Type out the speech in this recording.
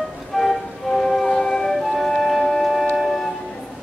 (no speech)